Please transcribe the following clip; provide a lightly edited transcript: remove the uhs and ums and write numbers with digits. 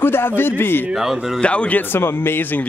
Would that vid be? That would literally be That would get some amazing